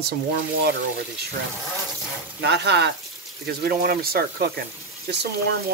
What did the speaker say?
Some warm water over these shrimp. Not hot, because we don't want them to start cooking. Just some warm